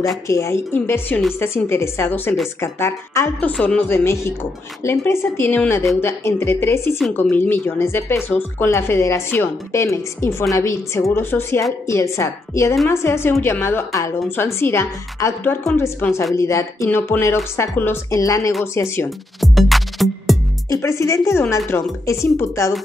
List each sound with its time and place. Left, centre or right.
0.3 s a woman's voice: left
0.8 s a woman's voice: left
3.3 s speech: centre
4.0 s a woman's voice: left
18.1 s a woman's voice: left
19.0 s music: centre
20.7 s a woman's voice: left